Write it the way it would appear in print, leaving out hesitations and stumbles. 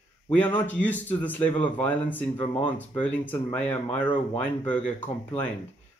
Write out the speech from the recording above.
We are not used to this level of violence in Vermont, Burlington Mayor Myra Weinberger complained.